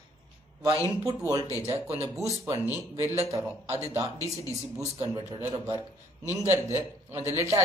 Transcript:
Input வோல்டேஜை கொஞ்சம் boost பண்ணி வெளில தரும். அதுதான் டிசிடிசி பூஸ்ட் கன்வெர்ட்டரோட ஒர்க். நீங்கிறது அந்த லெட்.